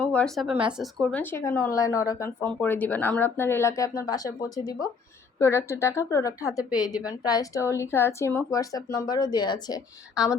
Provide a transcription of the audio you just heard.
হোয়াটসঅ্যাপে মেসেজ করবেন, সেখানে online order confirm করে দিবেন। আমরা আপনার এলাকায় আপনার বাসায় পৌঁছে দিব। প্রোডাক্টের টাকা প্রোডাক্ট হাতে পেয়ে দিবেন। প্রাইসটাও লেখা আছে, ইমো হোয়াটসঅ্যাপ নাম্বারও দেওয়া আছে। আমাদের।